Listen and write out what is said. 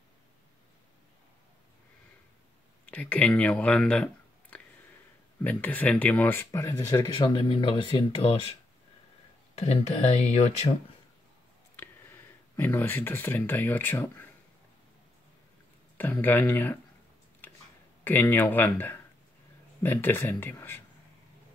De Kenia, Uganda, 20 céntimos, parece ser que son de 1938. 1938. Tanzania, Kenia, Uganda, 20 céntimos.